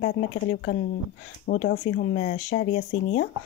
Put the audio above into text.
بعد ما كيغليو كنوضعوا فيهم الشعرية صينية.